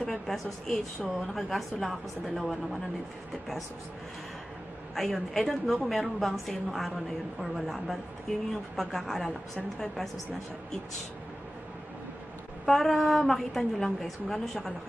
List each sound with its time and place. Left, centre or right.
0.0 s a woman's voice: centre
4.9 s a woman's voice: centre
12.6 s a woman's voice: centre